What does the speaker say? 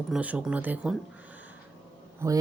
শুকনো শুকনো দেখুন হয়ে।